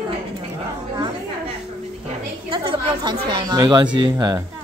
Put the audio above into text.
那这个不用缠起来吗？没关系，哎。